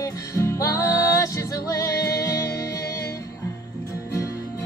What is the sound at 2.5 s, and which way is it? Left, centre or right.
Music, left.